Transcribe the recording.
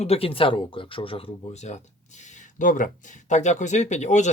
Ну, до кінця року, якщо вже грубо взяти. Добре. Так, дякую за відповідь. Отже,